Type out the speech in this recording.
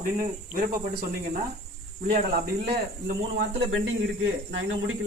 அப்படின்னு விருப்பப்பட்டு சொன்னீங்கன்னா விளையாடலாம். அப்படி இல்லை, இந்த 3 வாரத்துல பெண்டிங் இருக்கு, நான் இன்னும் முடிக்கல.